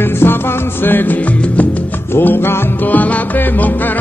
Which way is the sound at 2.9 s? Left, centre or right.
Left.